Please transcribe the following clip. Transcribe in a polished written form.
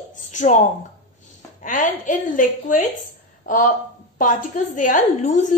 strong. And in liquids, particles, they are loosely